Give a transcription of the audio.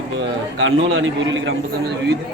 कान्होळ आणि बोरिवली ग्रामपंचायतीमध्ये विविध.